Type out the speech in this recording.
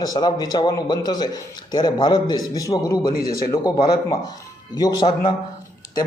શરાબ વેચાવાનું બંધ થશે ત્યારે ભારત દેશ વિશ્વગુરુ બની જશે. લોકો ભારતમાં યોગ સાધના.